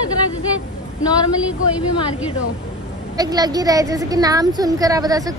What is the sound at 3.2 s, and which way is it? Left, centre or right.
A woman's voice, centre.